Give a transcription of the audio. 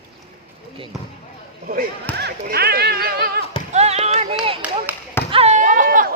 เก่ง เฮ้ยไอตัวนี้ เออเอาอันนี้หมุนเออ